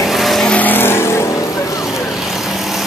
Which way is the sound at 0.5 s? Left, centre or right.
Left.